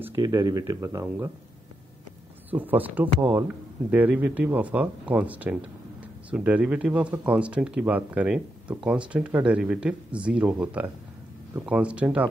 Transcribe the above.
के डेरिवेटिव बताऊंगा। So first of all derivative of a constant. So derivative of a constant की बात करें तो कांस्टेंट का डेरिवेटिव ज़ीरो होता है। तो कांस्टेंट आप